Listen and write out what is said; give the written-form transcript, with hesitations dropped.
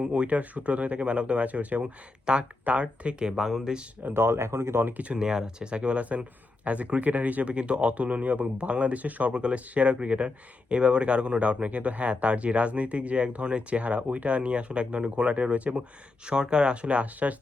ওইটার সূত্র ধরে তাকে man of the match হয়েছে এবং তার থেকে বাংলাদেশ দল এখনও কিন্তু অনেক কিছু নেয়ার আছে। Shakib Al Hasan as a cricketer হিসেবে কিন্তু অতুলনীয় এবং বাংলাদেশের সর্বকালের সেরা ক্রিকেটার, এই ব্যাপারে কারো কোনো ডাউট নেই। কিন্তু হ্যাঁ, তার যে রাজনৈতিক যে এক ধরনের চেহারা, ওইটা নিয়ে আসলে এক ধরনের ঘোলাটে রয়েছে এবং সরকার আসলে আশ্বাস।